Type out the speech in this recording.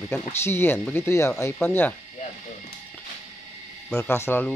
Berikan oksigen, begitu ya, Aipan ya? Ya, betul. Berkah selalu.